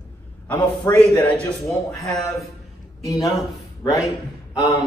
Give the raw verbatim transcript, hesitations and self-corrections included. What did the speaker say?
I'm afraid that I just won't have enough, right? Um,